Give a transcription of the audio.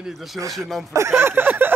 Niet, dat is heel gênant voor de kijkers.